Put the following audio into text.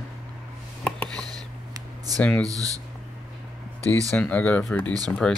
This thing was decent. I got it for a decent price.